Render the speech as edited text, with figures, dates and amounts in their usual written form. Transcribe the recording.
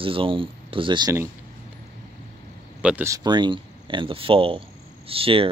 Its own positioning, but the spring and the fall share.